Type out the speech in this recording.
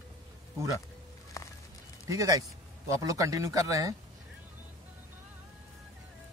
पूरा। ठीक है गाइस, तो आप लोग कंटिन्यू कर रहे हैं।